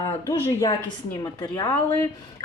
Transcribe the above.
Дуже якісні матеріали.